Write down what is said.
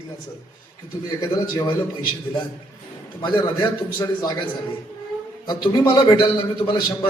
असेल की तुम्ही एखाद्याला जेवायला पैसे दिलात तर माझ्या हृदयात तुमच्यासाठी जागा झाली. आता तुम्ही मला भेटायला ना, मी तुम्हाला 100.